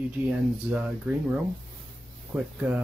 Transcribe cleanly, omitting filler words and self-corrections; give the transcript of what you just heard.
WGN's Greenroom. Quick